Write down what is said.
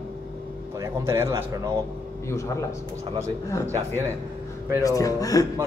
Podría contenerlas, pero no Y usarlas. Usarlas, sí. O sea, tiene. Pero. Bueno,